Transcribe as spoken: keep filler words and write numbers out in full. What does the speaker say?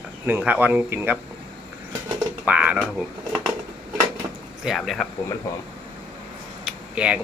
หนึ่งขาอ่อนกินกับ ป่าเนาะครับผม แซ่บเลยครับผมมันหอม แกง